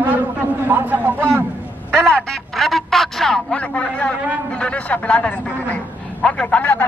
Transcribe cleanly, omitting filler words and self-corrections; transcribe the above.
Bangsa Papua telah direbut paksa oleh kolonial Indonesia, Belanda dan PBB. Oke, kami akan.